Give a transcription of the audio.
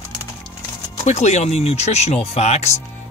Quickly on the nutritional facts.